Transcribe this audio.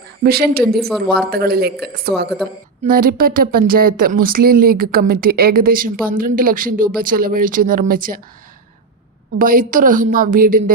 Mission 24 വാർത്തകളിലേക്ക് സ്വാഗതം. നരിപ്പറ്റ പഞ്ചായത്ത് മുസ്ലിം league committee ഏകദേശം 12 ലക്ഷം രൂപ ചെലവഴിച്ച് നിർമ്മിച്ച ബൈത്തുറഹ്മ വീടിന്റെ